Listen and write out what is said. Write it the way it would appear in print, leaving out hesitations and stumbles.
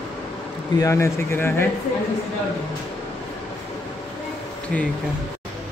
बियान ऐसे गिरा है, ठीक है।